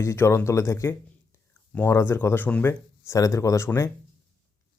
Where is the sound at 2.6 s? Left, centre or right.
Left.